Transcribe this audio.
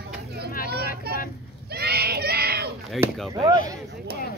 Come on, come on, come on. There you go, baby.